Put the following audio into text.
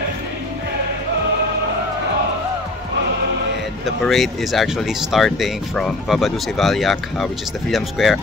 And the parade is actually starting from Vabaduse Väljak, which is the Freedom Square.